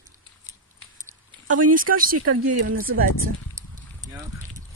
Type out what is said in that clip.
А вы не скажете, как дерево называется?